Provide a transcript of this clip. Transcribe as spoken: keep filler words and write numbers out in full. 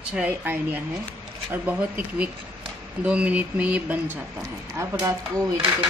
अच्छा आइडिया है और बहुत ही क्विक, दो मिनट में ये बन जाता है। आप रात को वेजिटेबल।